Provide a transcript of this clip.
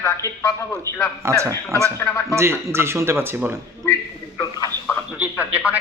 রাকিব কথা বলছিলাম। আচ্ছা। শুনতে পাচ্ছেন আমার কথা? জি, শুনতে পাচ্ছি, বলেন। জি স্যার, যে কোনো।